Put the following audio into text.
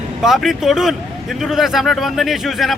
बाबरी तोडून हिंदू हृदय सम्राट वंदनीय शिवसेना.